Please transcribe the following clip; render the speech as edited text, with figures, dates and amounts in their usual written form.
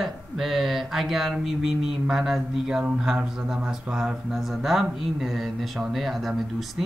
اگر می‌بینی من از دیگرون حرف زدم، از تو حرف نزدم، این نشانه عدم دوستی.